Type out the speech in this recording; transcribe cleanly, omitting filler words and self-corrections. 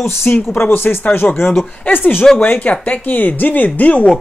5 para você estar jogando esse jogo aí que até que dividiu.